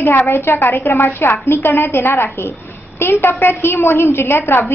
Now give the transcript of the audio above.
घ्यावयाच्या कार्यक्रमाची आखणी करण्यात येणार आहे. 3 टप्प्यात ही मोहीम जिल्ह्यात राबविली.